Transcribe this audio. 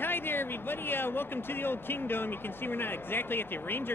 Hi there, everybody. Welcome to the old Kingdome. You can see we're not exactly at the Ranger